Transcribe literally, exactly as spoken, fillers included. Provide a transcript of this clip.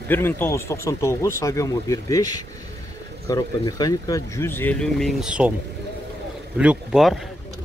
Бир миң тогуз жүз токсон тогуз, объему бир беш, коробка механика, жүз элүү миң сом. Люк бар.